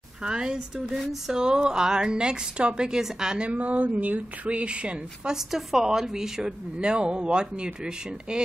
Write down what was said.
Hi students, so our next topic is animal nutrition. First of all, we should know what nutrition is.